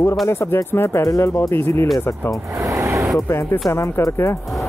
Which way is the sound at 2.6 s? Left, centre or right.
Right.